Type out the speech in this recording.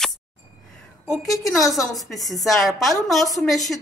O que que nós vamos precisar para o nosso mexido?